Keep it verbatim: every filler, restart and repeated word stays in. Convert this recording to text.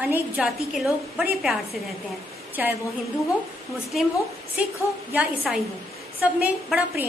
अनेक जाति के लोग बड़े प्यार से रहते हैं, चाहे वो हिंदू हो, मुस्लिम हो, सिख हो या ईसाई हो, सब में बड़ा प्रेम।